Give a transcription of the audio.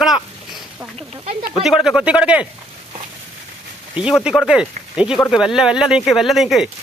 കുത്തി കൊടുക്ക്, കുത്തി കൊടുക്ക്, തീ കുത്തി കൊടുക്ക്, നീക്കി കൊടുക്ക്, വെല്ല വെല്ല നീക്ക്, വെല്ല നീക്ക്.